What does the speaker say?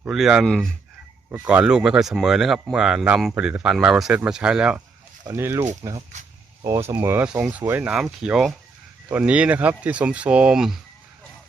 ทุเรียน เมื่อก่อนลูกไม่ค่อยเสมอนะครับ เมื่อนำผลิตภัณฑ์ไมโครเซตมาใช้แล้ว ตอนนี้ลูกนะครับ โตเสมอทรงสวยหนามเขียว ตัวนี้นะครับที่โทรมๆ